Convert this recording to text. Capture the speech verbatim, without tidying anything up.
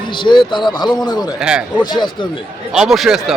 সে তারা ভালো মনে করে, হ্যাঁ। অবশ্যই আসতে হবে। অবশ্যই আসতে হবে।